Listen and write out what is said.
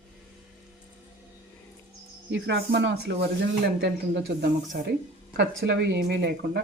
ఈ ఫ్రాక్ మనం అసలు ఒరిజినల్ ఎంత ఎంత ఉందో చూద్దాం ఒకసారి. ఖర్చులు అవి ఏమీ లేకుండా.